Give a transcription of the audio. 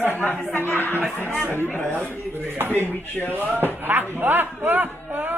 Ali pra ela que permite ela.